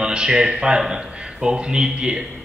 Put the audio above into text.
On a shared file, and both need the